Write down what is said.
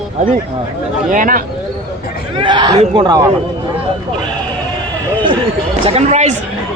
అది ఏనా లేపుకొని రావాలి. Second prize.